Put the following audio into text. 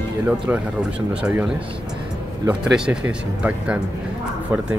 Y el otro es la revolución de los aviones. Los tres ejes impactan fuertemente.